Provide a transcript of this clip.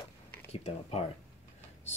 Keep them apart.